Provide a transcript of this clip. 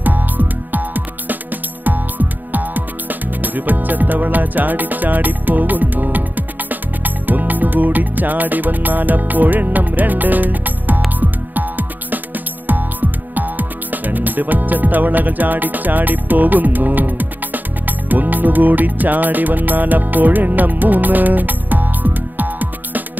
ഒരു പച്ചത്തവള ചാടിച്ചാടിപ്പോകുന്നു. ഒന്നുകൂടി ചാടി വന്നാൽ അപ്പോഴെണ്ണം രണ്ട്. രണ്ട് പച്ചത്തവളകൾ ചാടിച്ചാടിപ്പോകുന്നു. ഒന്നുകൂടി ചാടി വന്നാൽ അപ്പോഴെണ്ണം മൂന്ന്.